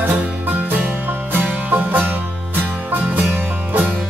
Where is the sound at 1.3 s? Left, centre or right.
Right.